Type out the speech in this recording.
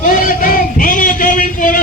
போராட்டம். பாமகவின்.